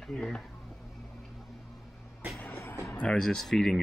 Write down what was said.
Here. I was just feeding